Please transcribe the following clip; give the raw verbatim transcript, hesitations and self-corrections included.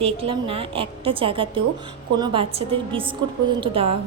দেখলাম না একটা জায়গাতেও কোনো বাচ্চাদের বিস্কুট পর্যন্ত দেওয়া।